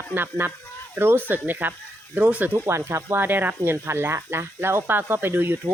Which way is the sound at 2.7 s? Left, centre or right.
Right.